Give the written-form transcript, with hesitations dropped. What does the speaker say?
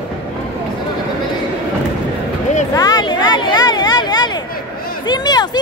Dale, dale, dale, dale, dale. Sin miedo, sin